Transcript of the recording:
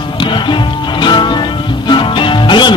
Alimami.